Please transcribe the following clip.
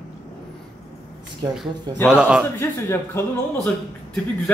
Skertot Valla Ya aslında bir şey söyleyeceğim. Kalın olmasa tipi güzel.